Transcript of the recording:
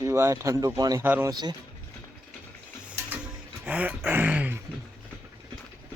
પીવા ઠંડુ પાણી સારું છે.